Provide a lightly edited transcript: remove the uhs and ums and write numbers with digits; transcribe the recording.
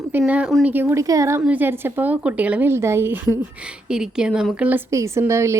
പിന്നെ ഉണ്ണിക്കും കൂടി കയറാം എന്ന് വിചാരിച്ചപ്പോൾ കുട്ടികൾ വലുതായി ഇരിക്കുക, നമുക്കുള്ള സ്പേസ് ഉണ്ടാവില്ല.